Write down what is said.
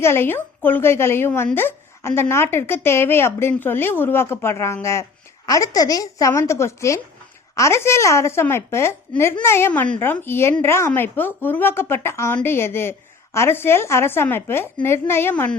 விதிகளையும் கொள்கைகளையும் வந்து அந்த நாட்டிற்கு தேவை அப்படின்னு சொல்லி உருவாக்கப்படுறாங்க. அடுத்தது செவன்த் கொஸ்டின், அரசியல் அரசமைப்பு நிர்ணய மன்றம் என்ற அமைப்பு உருவாக்கப்பட்ட ஆண்டு எது? அரசியல் அரசமைப்பு நிர்ணய மன்றம்.